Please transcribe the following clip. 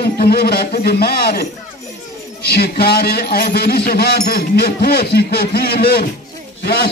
Un număr atât de mare și care au venit să vadă nepoții copiilor.